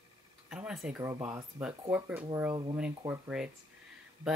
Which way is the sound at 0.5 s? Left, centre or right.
Centre.